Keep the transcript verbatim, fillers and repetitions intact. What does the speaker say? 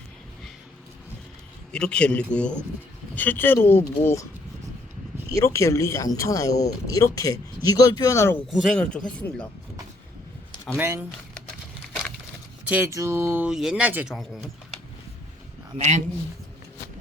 이렇게 열리고요. 실제로 뭐 이렇게 열리지 않잖아요. 이렇게 이걸 표현하려고 고생을 좀 했습니다. 아멘. 제주 옛날 제주항공. 아멘.